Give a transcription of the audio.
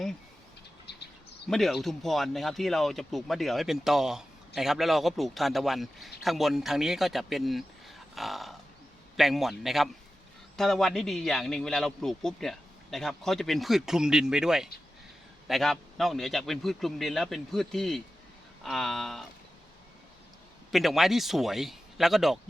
มะเดื่ออุทุมพรนะครับ ที่เราจะปลูกมะเดื่อไว้เป็นตอนะครับ แล้วเราก็ปลูกทานตะวันข้างบนทางนี้ก็จะเป็น แปลงหม่อนนะครับ ทานตะวันนี่ดีอย่างหนึ่งเวลาเราปลูกปุ๊บเนี่ยนะครับเขาจะเป็นพืชคลุมดินไปด้วย นะครับ นอกเหนือจากเป็นพืชคลุมดินแล้วเป็นพืชที่ เป็นดอกไม้ที่สวยแล้วก็ดอก